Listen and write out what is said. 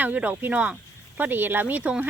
วอยู่ดอกพี่น้อง พอดีละมีทงไ